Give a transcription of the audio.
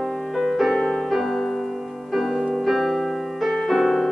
(no speech)